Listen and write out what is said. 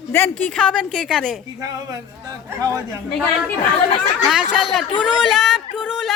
দেন কি খাওয়াবেন কে কারে? মাশাআল্লাহ, টুরু লাভ, টুরু।